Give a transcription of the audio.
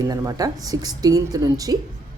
అనమాట 16th నుంచి.